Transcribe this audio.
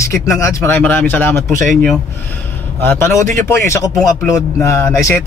Skip ng ads, maraming maraming salamat po sa inyo. At panoodin niyo po yung isa ko pong upload na naiset.